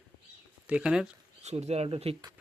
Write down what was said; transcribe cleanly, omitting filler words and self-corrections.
তো এখানের সূর্যের আলোটা ঠিক।